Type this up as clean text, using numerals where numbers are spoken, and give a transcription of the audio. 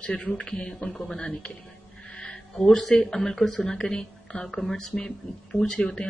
से रूठ गए हैं उनको मनाने के लिए। गौर से अमल को सुना करें। आप कमेंट्स में पूछ रहे होते हैं।